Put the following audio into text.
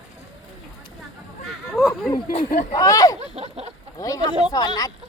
เฮ้ย เฮาไปสอนนะ